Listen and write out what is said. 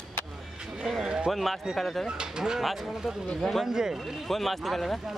कौन मास्क निकाला था? मास्क कौन मास्क निकाला था?